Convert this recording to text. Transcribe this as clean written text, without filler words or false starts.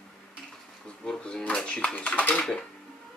Сборка занимает считанные секунды.